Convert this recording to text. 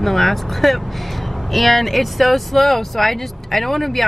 In the last clip, and it's so slow, so I don't want to be